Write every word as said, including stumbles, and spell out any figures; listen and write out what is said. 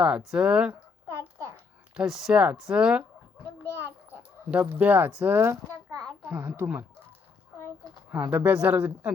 चं, ठश्याचं, डब्याचं. हां, तू म्हण. हां, डब्यात जरा.